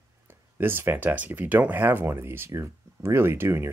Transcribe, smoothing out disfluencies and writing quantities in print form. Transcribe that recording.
This is fantastic. If you don't have one of these, you're really doing